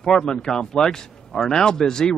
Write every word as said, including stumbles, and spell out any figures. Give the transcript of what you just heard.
Apartment complex are now busy.